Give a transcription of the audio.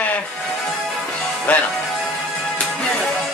Βένα.